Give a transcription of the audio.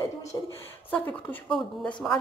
هادي واش هادي. صافي قلت له شوف ولد الناس ما.